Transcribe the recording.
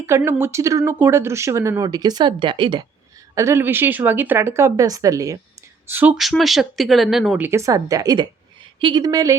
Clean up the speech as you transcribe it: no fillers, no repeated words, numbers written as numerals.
ಕಣ್ಣು ಮುಚ್ಚಿದ್ರೂ ಕೂಡ ದೃಶ್ಯವನ್ನು ನೋಡಲಿಕ್ಕೆ ಸಾಧ್ಯ ಇದೆ. ಅದರಲ್ಲಿ ವಿಶೇಷವಾಗಿ ತ್ರಾಟಕ ಅಭ್ಯಾಸದಲ್ಲಿ ಸೂಕ್ಷ್ಮ ಶಕ್ತಿಗಳನ್ನು ನೋಡಲಿಕ್ಕೆ ಸಾಧ್ಯ ಇದೆ. ಹೀಗಿದ ಮೇಲೆ.